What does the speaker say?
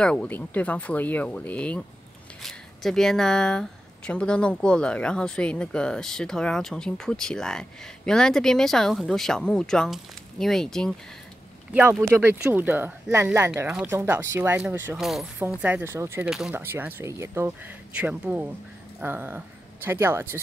1250，对方付了1250。这边呢，全部都弄过了，然后所以那个石头，然后重新铺起来。原来这边边上有很多小木桩，因为已经要不就被蛀的烂烂的，然后东倒西歪。那个时候风灾的时候吹得东倒西歪，所以也都全部拆掉了，只是。